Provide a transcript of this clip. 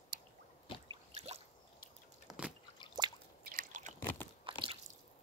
(no speech)